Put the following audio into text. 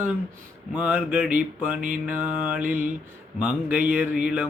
மார்கழி பனி நாளில் மங்கையர் இளம்.